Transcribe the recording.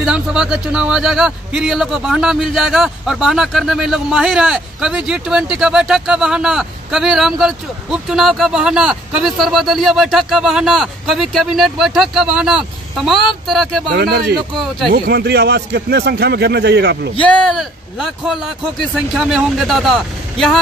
विधानसभा का चुनाव आ जाएगा, फिर ये लोग को बहाना मिल जाएगा और बहाना करने में ये लोग माहिर है। कभी G20 का बैठक का बहाना, कभी रामगढ़ उपचुनाव का बहाना, कभी सर्वदलीय बैठक का बहाना, कभी कैबिनेट बैठक का बहाना, तमाम तरह के बहाना इन लोग को चाहिए। मुख्यमंत्री आवास कितने संख्या में घेरने जाइएगा आप लोग? ये लाखों लाखों की संख्या में होंगे दादा। यहाँ।